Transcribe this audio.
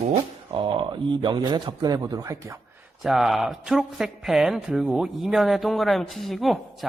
이 명제를 접근해 보도록 할게요. 자, 초록색 펜 들고 이면에 동그라미 치시고, 자,